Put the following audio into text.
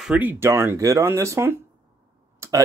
Pretty darn good on this one.